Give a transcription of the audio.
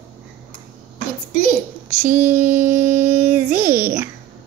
It's blue. Cheesy.